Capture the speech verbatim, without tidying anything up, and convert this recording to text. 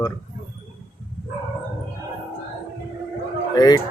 Eight.